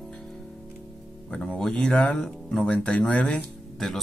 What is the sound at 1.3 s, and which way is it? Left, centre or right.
Speech, centre.